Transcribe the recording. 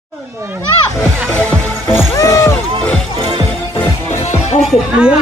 אופק.